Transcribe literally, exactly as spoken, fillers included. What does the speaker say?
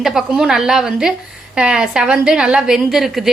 இந்த பக்கமும் நல்லா வந்து செவந்து நல்லா வெந்திருக்குது.